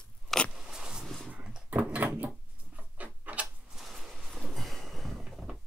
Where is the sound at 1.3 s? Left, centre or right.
Centre.